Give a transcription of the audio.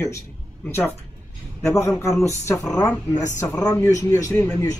متفقين؟ دابا غنقارنوا 6 في ال RAM مع 6 في ال RAM، 128 مع.